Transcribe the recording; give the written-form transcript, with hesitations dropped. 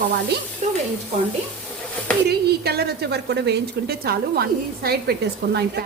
So వేయించుకోండి. మీరు ఈ కలర్ వచ్చే వరకు కూడా వేయించుకుంటే చాలు. వన్ సైడ్ పెట్టేసుకుందాం.